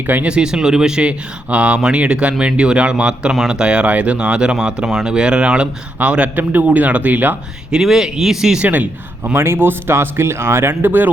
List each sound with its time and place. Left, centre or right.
0.3 s speech: centre; by 7.3 s right
7.7 s speech: centre
8.5 s speech: right
9.3 s speech: right